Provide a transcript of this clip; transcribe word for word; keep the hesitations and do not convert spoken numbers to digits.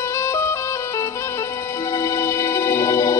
(no speech)